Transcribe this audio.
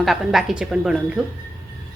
मग आपण बाकीचे पण बनवून घेऊ.